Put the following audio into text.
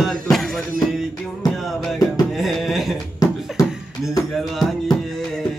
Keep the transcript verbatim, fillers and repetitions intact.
தூக்கி போட்டு மிதிக்கும் ஞாபகமே, மிதிகள் வாங்கியே.